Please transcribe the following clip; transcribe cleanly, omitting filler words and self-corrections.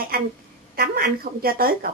Anh, cấm anh không cho tới cộng.